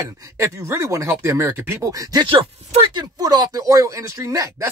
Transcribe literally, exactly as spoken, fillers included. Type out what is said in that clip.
If you really want to help the American people, get your freaking foot off the oil industry neck. That's